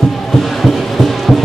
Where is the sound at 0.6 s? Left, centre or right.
Centre.